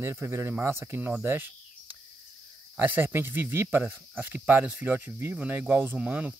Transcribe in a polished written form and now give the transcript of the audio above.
Janeiro, fevereiro e março, aqui no Nordeste. As serpentes vivíparas, as que parem os filhotes vivos, né? Igual aos humanos.